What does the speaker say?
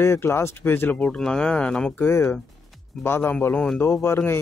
Last பேஜில் போட்டிருந்தாங்க நமக்கு பாதாம் பாலும். இந்தோ பாருங்க.